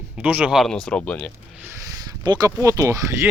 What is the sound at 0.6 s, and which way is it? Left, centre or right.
Speech, centre.